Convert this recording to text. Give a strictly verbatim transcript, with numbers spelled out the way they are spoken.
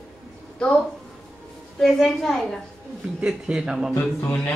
तो प्रेजेंट में आएगा। पीते थे ना मम्मी। तो तूने।